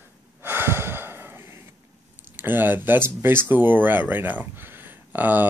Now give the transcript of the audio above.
That's basically where we're at right now.